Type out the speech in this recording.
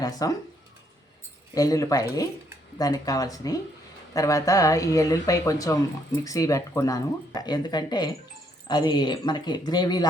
రసం, ఎల్లుల్లిపాయ దానికి కావాల్సినవి. తర్వాత ఈ ఎల్లుల్లిపాయ కొంచెం మిక్సీ పెట్టుకున్నాను, ఎందుకంటే అది మనకి గ్రేవీ.